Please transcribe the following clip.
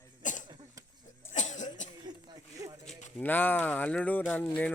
నా అల్లుడు నన్ను నేను.